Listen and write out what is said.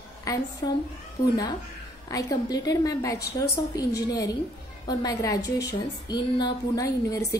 I am from Pune. I completed my Bachelor's of Engineering or my graduations in Pune University.